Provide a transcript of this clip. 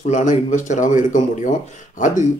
சக்ஸஸ்ஃபுல்லான இன்வெஸ்டராகவும் இருக்க முடியும். அது